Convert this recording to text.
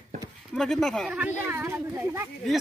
तुम्हारा कितना था? 20।